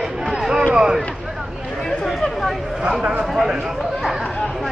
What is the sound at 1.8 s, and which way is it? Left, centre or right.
Chatter, centre.